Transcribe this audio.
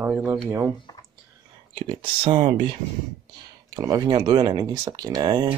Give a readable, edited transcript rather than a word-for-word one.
De um avião que a gente sabe que ela é uma vingadora, né? Ninguém sabe quem é.